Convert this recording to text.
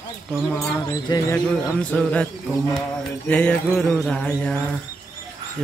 Kumar Jaya Guru Surat Kumar Jaya Guru Raya.